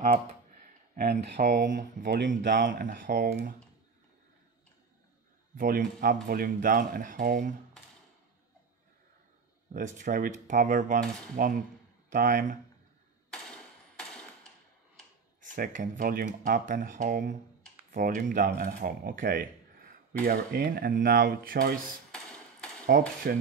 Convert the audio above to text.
Up and home, volume down and home, volume up, volume down and home. Let's try with power one time. Second, volume up and home, volume down and home. Okay, we are in, and now choice option.